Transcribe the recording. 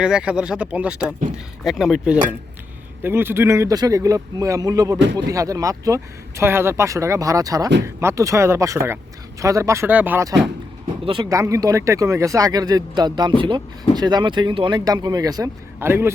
1000-এর সাথে 50টা এক নম্বর ইট পেয়ে যাবেন। এগুলো হচ্ছে 2 নং ইট দর্শক। এগুলো মূল্য পড়বে প্রতি হাজার মাত্র 6500 টাকা ভাড়া ছাড়া, মাত্র 6500 টাকা, 6500 টাকা ভাড়া ছাড়া। তো দর্শক, দাম কিন্তু অনেকটাই কমে গেছে, আগের যে দাম ছিল সেই দামের থেকে কিন্তু অনেক দাম কমে গেছে। আর এগুলো।